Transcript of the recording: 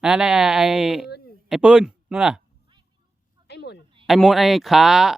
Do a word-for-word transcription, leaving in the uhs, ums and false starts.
อะไรไอ้ไอ้ไอ้ปืนนู่นน่ะ ไอ้หมุน ไอ้มูลไอ้ขา